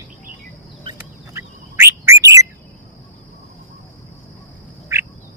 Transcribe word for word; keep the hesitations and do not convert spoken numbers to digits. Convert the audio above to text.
(no speech)